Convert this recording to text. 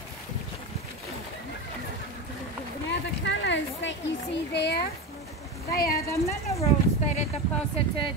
Now the colours that you see there, they are the minerals that are deposited.